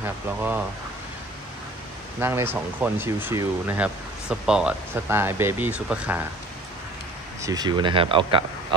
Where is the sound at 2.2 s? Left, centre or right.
Centre.